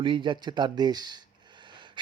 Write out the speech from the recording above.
তলিয়ে যাচ্ছে তার দেশ।